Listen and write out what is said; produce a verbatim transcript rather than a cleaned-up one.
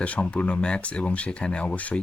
সম্পূর্ণ ম্যাক্স এবং সেখানে অবশ্যই।